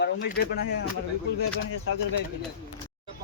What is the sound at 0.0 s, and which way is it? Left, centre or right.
Speech, left.